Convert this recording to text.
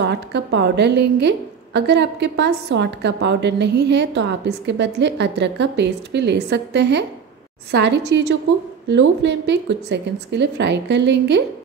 सौंठ का पाउडर लेंगे। अगर आपके पास सौंठ का पाउडर नहीं है तो आप इसके बदले अदरक का पेस्ट भी ले सकते हैं। सारी चीज़ों को लो फ्लेम पे कुछ सेकंड्स के लिए फ्राई कर लेंगे।